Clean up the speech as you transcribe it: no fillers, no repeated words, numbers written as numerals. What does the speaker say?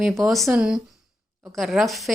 మీ person ఒక rough.